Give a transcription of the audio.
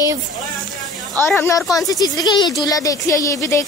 और हमने और कौन सी चीज़ देखी, ये झूला देख लिया, ये भी देख।